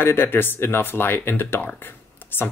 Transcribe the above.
That there's enough light in the dark.